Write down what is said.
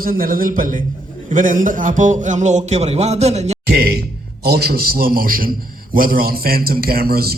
നിലനിൽപ്പല്ലേ ഇവൻ എന്ത്? അപ്പോ നമ്മൾ ഓക്കെ പറയും. അത് തന്നെ. K, ultra slow motion, whether on phantom cameras.